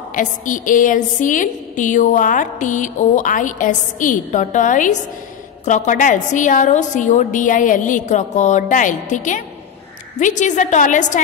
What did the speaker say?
SEAL seal, TORTOISE tortoise, crocodile CROCODILE crocodile. ठीक है। Which is the tallest?